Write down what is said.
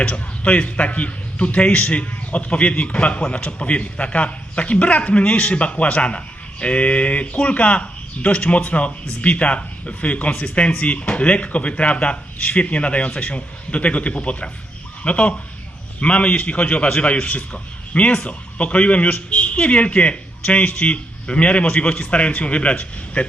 To jest taki tutejszy odpowiednik bakła, znaczy odpowiednik, taki brat mniejszy bakłażana. Kulka dość mocno zbita w konsystencji, lekko wytrawna, świetnie nadająca się do tego typu potraw. No to mamy, jeśli chodzi o warzywa, już wszystko. Mięso pokroiłem już w niewielkie części, w miarę możliwości starając się wybrać te